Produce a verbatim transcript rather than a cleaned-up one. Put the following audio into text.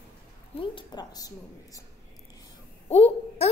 Muito próximo mesmo. O